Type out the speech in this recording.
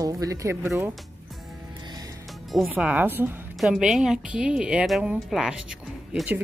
Ele quebrou o vaso. Também aqui era um plástico. Eu tive